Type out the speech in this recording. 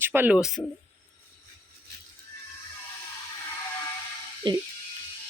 పళ్ళు వస్తుంది ఇది.